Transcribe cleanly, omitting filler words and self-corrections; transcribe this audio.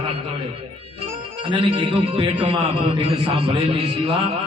જોડે અને એને કીધું, પેટમાં પોઢીને સાંભળેલી શિવા.